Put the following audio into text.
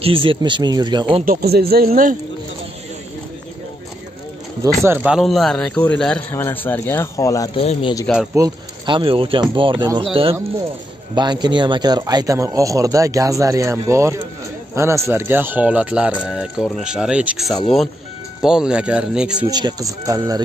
270 ming yurgan. 19 yilni. Do'stlar, balonlarni ko'ringlar, mana sizlarga holati, Magical pult ham yo'q ekan, bor demoqda. Bankini ham akalar aytaman oxirida, gazlari ham bor. Mana sizlarga holatlari, ko'rinishlari, ichki salon, polni akalar Nexia 3 ga qiziqqanlar.